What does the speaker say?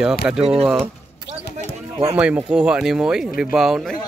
Yo kaduha. Wa may mukuha nimo eh, rebound eh.